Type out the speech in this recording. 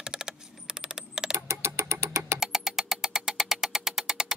(no speech)